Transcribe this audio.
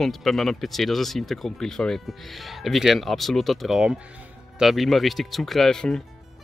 Und bei meinem PC das als Hintergrundbild verwenden. Wirklich ein absoluter Traum. Da will man richtig zugreifen.